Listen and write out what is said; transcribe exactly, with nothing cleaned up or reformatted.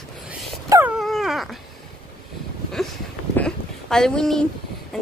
Halloween.